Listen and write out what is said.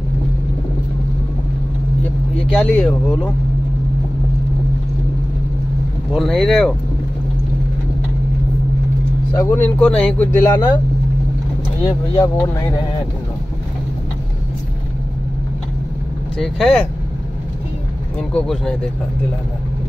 ये क्या लिए हो बोलो, बोल नहीं रहे हो? शगुन इनको नहीं कुछ दिलाना, ये भैया बोल नहीं रहे हैं तीनों, ठीक है? इनको कुछ नहीं देखा दिलाना।